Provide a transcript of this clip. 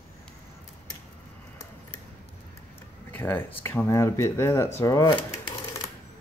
Okay, it's come out a bit there, that's all right.